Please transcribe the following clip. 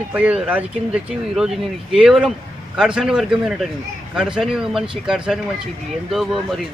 రాజకీయం తెచ్చి ఈరోజు నేను కేవలం కాటసాని వర్గమేనట. నేను కాటసాని మనిషి, కాటసాని మనిషి. ఇది ఎందో మరి.